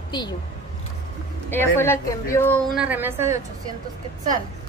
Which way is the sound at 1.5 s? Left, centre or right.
Centre.